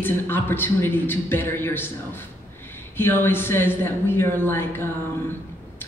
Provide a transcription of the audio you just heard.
An opportunity to better yourself. He always says that we are like